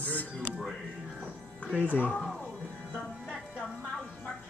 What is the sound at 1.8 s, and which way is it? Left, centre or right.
Speech, left.